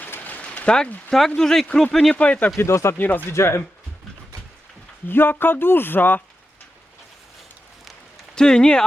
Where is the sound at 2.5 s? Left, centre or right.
Left.